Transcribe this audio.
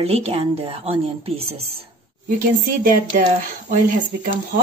Garlic and the onion pieces. You can see that the oil has become hot.